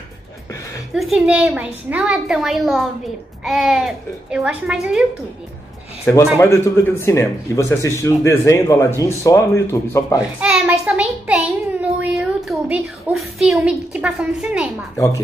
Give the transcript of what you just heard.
Nos cinemas não é tão I love. É, eu acho mais o YouTube. Você gosta mais do YouTube do que do cinema. E você assistiu o desenho do Aladdin só no YouTube, só partes. É, mas também tem no YouTube o filme que passou no cinema. Ok.